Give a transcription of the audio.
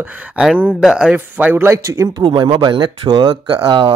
And if I would like to improve my mobile network,